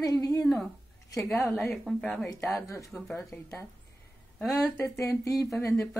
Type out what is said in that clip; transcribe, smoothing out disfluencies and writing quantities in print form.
Vem vindo. Chegava lá e comprava azeitado, outros comprava azeitado. Ah, tem tempinho para vender pão.